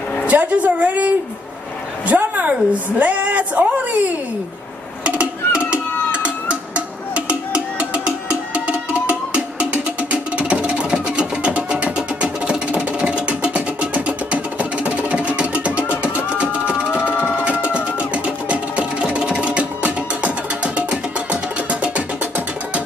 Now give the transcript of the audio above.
Judges are ready. Drummers, let's ori!